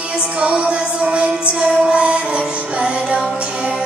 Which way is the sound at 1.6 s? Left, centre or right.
Centre.